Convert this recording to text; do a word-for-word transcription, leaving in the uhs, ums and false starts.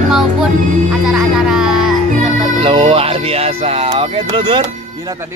Maupun acara-acara tertentu. Luar biasa. Oke, dulur, inilah tadi.